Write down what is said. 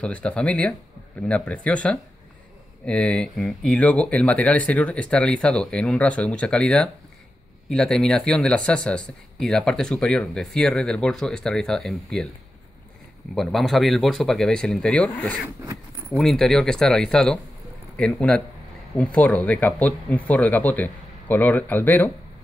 De esta familia, una preciosa. Y luego el material exterior está realizado en un raso de mucha calidad y la terminación de las asas y la parte superior de cierre del bolso está realizada en piel. Bueno, vamos a abrir el bolso para que veáis el interior, que es un interior que está realizado en un forro de capote color albero.